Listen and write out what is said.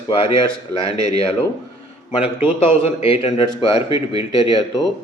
Square yards land ఏరియాలో మనకు 2800 square feet built ఏరియాతో.